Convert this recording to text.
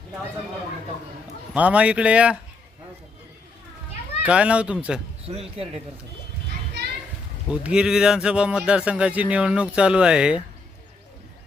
मामा, इकडे या. काय नाव तुमचं? सुनील केरडेकर सर. उदगीर विधानसभा मतदारसंघाची निवडणूक चालू आहे.